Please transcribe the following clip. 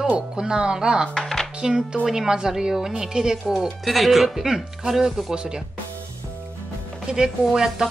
と粉が均等に混ざるように手でこう手でいく。うん、軽くこうすりゃ。手でこうやった。